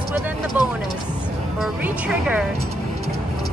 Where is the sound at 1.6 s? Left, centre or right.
Centre.